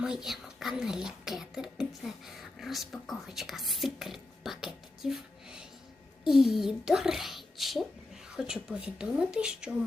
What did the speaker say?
Моєму каналі Кетер, і це розпаковочка секрет пакетиків. І, до речі, хочу повідомити, що